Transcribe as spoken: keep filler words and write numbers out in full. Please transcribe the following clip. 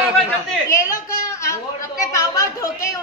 ये लोग अपने पाव भाव धोके।